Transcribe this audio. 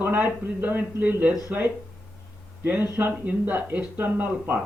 Aconite predominantly left side, tension in the external part.